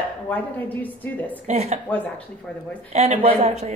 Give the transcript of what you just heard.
Why did I do this? Because it was actually for the boys. And it was actually.